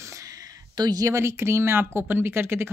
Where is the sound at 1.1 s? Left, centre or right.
Right.